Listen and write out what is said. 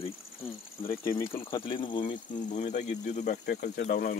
ಅಂದ್ರೆ ಕೆಮಿಕಲ್ ಖತ್ಲಿಂದ ಭೂಮಿದಾಗ ಇದ್ದಿದ್ದು bacteria culture down.